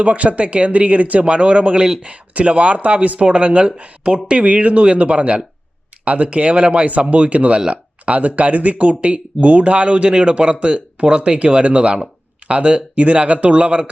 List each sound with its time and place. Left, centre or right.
0.0 s speech: right
1.2 s speech: right
3.2 s speech: right
4.4 s speech: right